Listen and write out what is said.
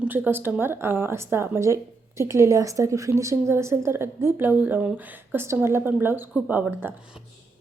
तुमचे कस्टमर असता, म्हणजे टिकलेले असतात की फिनिशिंग जर असेल तर अगदी ब्लाऊज कस्टमरला पण ब्लाऊज खूप आवडतात.